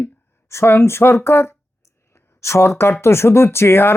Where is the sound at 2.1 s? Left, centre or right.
Left.